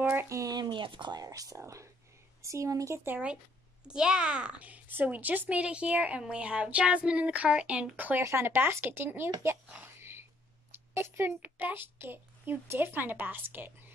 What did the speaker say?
And we have Claire, so see you when we get there, right? Yeah! So we just made it here, and we have Jasmine in the cart, and Claire found a basket, didn't you? Yeah. I found a basket. You did find a basket.